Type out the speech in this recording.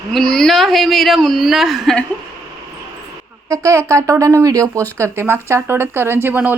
मुन्ना है मेरा मुन्ना. काही एका आठवड्यानं व्हिडिओ पोस्ट करते. मागच्या आठवड्यात करंजी बनवली.